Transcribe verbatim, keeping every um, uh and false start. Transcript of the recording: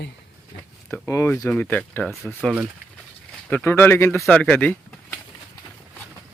তো ওই জমিতে একটা আছে, চলেন। তো টোটালি কিন্তু চার কাদি।